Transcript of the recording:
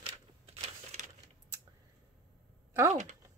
Oh.